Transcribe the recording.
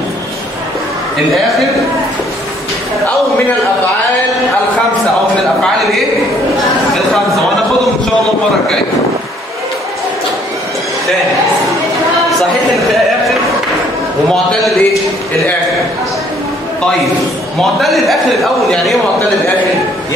الآخر أو من الأفعال الخمسة، أو من الأفعال الايه؟ الخمسة، وهناخدهم ان شاء الله المرة الجاية. تاني، صحيح الآخر ومعتل الايه؟ الآخر. طيب معتل الآخر الأول يعني إيه معتل الآخر؟